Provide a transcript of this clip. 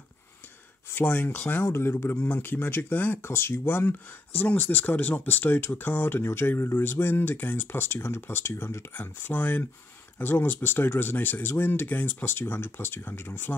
Flying Cloud, a little bit of monkey magic there, costs you 1. As long as this card is not bestowed to a card and your J-Ruler is wind, it gains plus 200, plus 200 and flying. As long as bestowed Resonator is wind, it gains plus 200, plus 200 and flying.